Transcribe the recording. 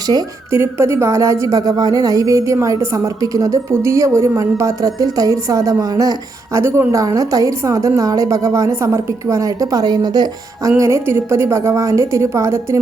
പക്ഷേ തിരുപ്പതി ബാലാജി ഭഗവാന് നൈവേദ്യമായിട്ട് സമർപ്പിക്കുന്നത് പുതിയ ഒരു മൺപാത്രത്തിൽ തൈർ സാദമാണ്. അതുകൊണ്ടാണ് തൈർ സാദം നാളെ ഭഗവാന് സമർപ്പിക്കുവാനായിട്ട് പറയുന്നത്. അങ്ങനെ തിരുപ്പതി ഭഗവാന്റെ തിരുപാദത്തിന്